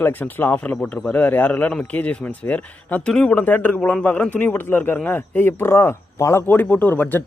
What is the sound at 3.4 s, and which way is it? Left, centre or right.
Speech, left.